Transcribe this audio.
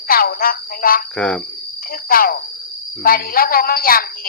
เก่าเนาะแม่นบ่ ครับ คือเก่า บาดนี้เราบ่มาย้ำอี